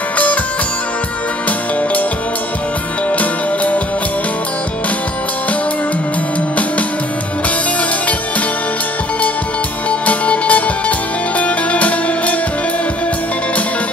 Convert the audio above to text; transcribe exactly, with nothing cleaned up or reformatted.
(no speech)